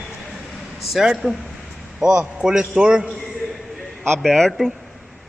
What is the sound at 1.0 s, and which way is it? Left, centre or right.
A man's voice, centre.